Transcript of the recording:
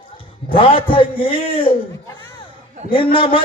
ಬಾ ತಂಗಿ, ನಿನ್ನ.